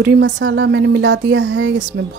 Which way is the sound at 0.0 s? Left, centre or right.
Right.